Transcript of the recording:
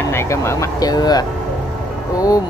Anh này có mở mắt chưa? Oh.